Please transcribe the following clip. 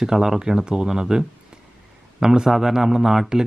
കളറൊക്കെയാണ് തോന്നുന്നത്. നമ്മൾ സാധാരണ നമ്മുടെ നാട്ടിൽ